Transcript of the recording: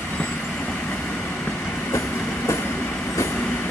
(no speech)